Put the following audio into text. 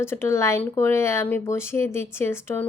ছোট লাইন করে আমি বসিয়ে দিচ্ছি স্টোন।